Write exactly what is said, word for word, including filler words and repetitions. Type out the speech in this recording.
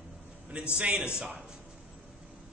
An insane asylum.